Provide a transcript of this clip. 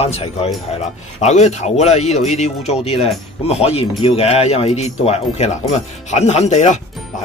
翻齊佢係啦。嗱，嗰啲頭咧，呢度呢啲污糟啲咧，咁啊可以唔要嘅，因為呢啲都係 OK 啦。咁啊狠狠地啦，嗱。